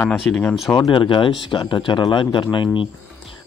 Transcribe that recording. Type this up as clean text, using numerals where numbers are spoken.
Panasi dengan solder guys, gak ada cara lain karena ini.